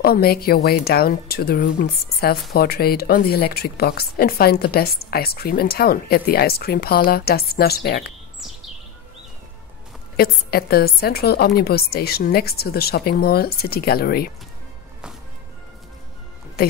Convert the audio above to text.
Or make your way down to the Rubens self-portrait on the electric box and find the best ice cream in town at the ice cream parlor Das Naschwerk. It's at the central omnibus station next to the shopping mall City Gallery. They